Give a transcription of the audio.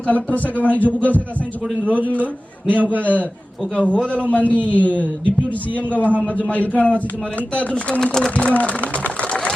Collector శాఖ వాహి జుగుగల్ శాఖ అసహించకూడని రోజుల్లో నేను ఒక హోదాలో మన్ని డిప్యూటీ సీఎంగా వహా మధ్య మా ఇల్కాణ వాసించి మరి ఎంత అదృష్టవంతుల.